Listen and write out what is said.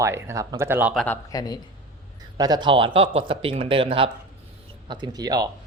ล่อยนะครับ มันก็จะล็อกแล้วครับ แค่นี้ เราจะถอดก็กดสปริงเหมือนเดิมนะครับ เอาตีนผีออก